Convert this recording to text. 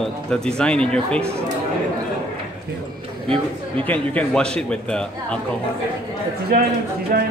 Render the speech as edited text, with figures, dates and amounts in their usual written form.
The design in your face. You can wash it with the alcohol. 디자인.